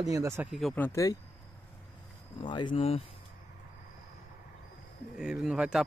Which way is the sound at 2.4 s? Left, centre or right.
Centre.